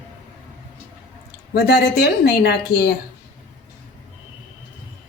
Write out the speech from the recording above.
વધારે તેલ નહીં નાખીએ.